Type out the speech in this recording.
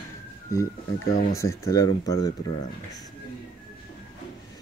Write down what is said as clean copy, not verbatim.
Y acá vamos a instalar un par de programas.